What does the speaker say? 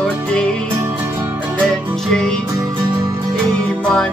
D, and then G, E minor.